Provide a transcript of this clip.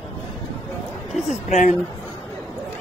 This is brown.